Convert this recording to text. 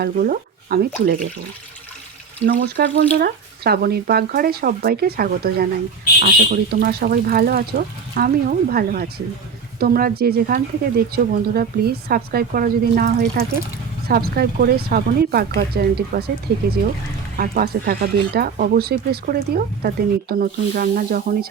ডালগুলো আমি তুলে দেব। নমস্কার বন্ধুরা, শ্রাবণীর পাকঘরে সবাইকে স্বাগত জানাই। আশা করি তোমরা সবাই ভালো আছো, আমিও ভালো আছি। তোমরা যে যেখান থেকে দেখছো বন্ধুরা, প্লিজ সাবস্ক্রাইব করা যদি না হয়ে থাকে সাবস্ক্রাইব করে শ্রাবণীর পাকঘর চ্যানেলটির পাশে থেকে যেও, আর পাশে থাকা বেলটা অবশ্যই প্রেস করে দিও, তাতে নিত্য নতুন রান্না যখনই